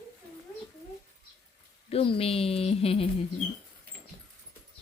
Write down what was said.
Dumi.